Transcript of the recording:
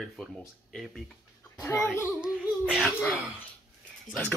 Ready for the most epic prank ever. Let's go.